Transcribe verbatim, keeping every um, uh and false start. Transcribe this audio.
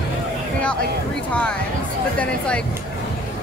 We got like three times, but then it's like.